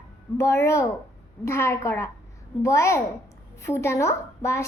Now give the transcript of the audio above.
বরো ধার করা। বয়েল ফুটানো বা।